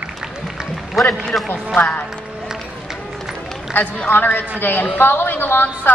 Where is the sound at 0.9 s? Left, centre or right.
Centre.